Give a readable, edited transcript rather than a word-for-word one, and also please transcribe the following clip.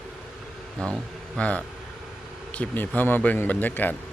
เอาว่าคลิปนี้พามาเบิ่งบรรยากาศ